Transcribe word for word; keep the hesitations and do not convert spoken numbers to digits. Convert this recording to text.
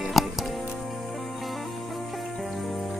Euy.